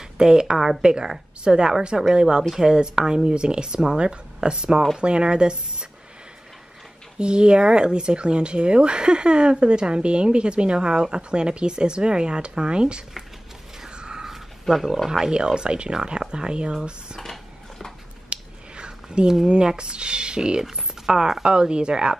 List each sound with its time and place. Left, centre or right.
0.0 s a woman's voice: centre
7.2 s speech: right
13.7 s mechanisms: right
14.3 s roaring cats: centre
15.0 s speech: centre
17.2 s a sound: centre
18.3 s finger snapping: right
19.4 s speech: centre